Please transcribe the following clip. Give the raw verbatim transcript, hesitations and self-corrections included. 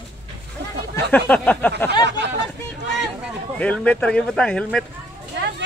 Helmet lagi butang, helmet.